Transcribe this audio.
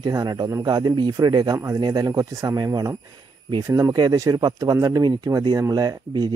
സാധനം കേട്ടോ. നമുക്ക് ആദ്യം ബീഫ് റെഡിയാക്കാം. അതിനേതായാലും കുറച്ച് സമയം വേണം. ബീഫിന് നമുക്ക് ഏകദേശം ഒരു 10-12 മിനിറ്റ് മതി നമ്മളെ.